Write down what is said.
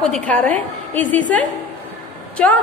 दिखा रहे हैं। Is this a chalk?